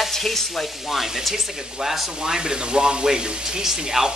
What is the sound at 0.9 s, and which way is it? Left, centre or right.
Frying, centre.